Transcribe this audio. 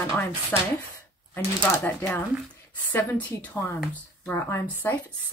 I am safe, and you write that down 70 times, right? I am safe.